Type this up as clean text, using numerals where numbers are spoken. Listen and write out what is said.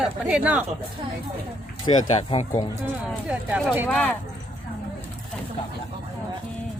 ประเทศนอก เสื้อจากฮ่องกง เสื้อจากประเทศนอก โอเค